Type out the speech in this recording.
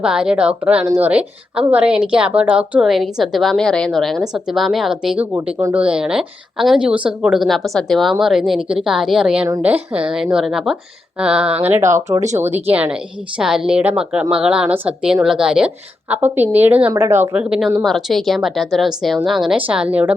ഭാര്യ ഡോക്ടറാണെന്ന് പറയും. അപ്പോൾ പറയും എനിക്ക്, അപ്പോൾ ഡോക്ടർ പറയും എനിക്ക് സത്യഭാമയെ അറിയാമെന്ന് പറയും. അങ്ങനെ സത്യഭാമയെ അകത്തേക്ക് കൂട്ടിക്കൊണ്ടുപോവുകയാണ്. അങ്ങനെ ജ്യൂസൊക്കെ കൊടുക്കുന്നത്. അപ്പോൾ സത്യഭാമ പറയുന്നത് എനിക്കൊരു കാര്യം അറിയാനുണ്ട് എന്ന് പറയുന്നത്. അപ്പോൾ അങ്ങനെ ഡോക്ടറോട് ചോദിക്കുകയാണ് ഈ ശാലിനിയുടെ മകളാണോ സത്യ എന്നുള്ള കാര്യം. അപ്പോൾ പിന്നീട് നമ്മുടെ ഡോക്ടർക്ക് പിന്നെ ഒന്നും മറച്ചു വയ്ക്കാൻ പറ്റാത്തൊരവസ്ഥയാവുന്നു. അങ്ങനെ ശാലിനിയുടെ